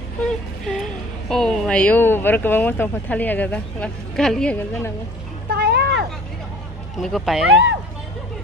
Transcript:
Oh mayo, baru kwbangma tongkha thaliya gaja, kaliya gaja nama. Mui ko paya.